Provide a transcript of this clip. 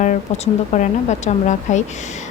পছন্দ করে না, বাট আমরা খাই।